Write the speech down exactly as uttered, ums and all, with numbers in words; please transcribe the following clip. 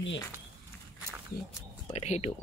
นี่ เปิดให้ดู